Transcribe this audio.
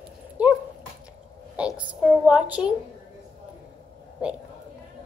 Yeah. Thanks for watching. Wait.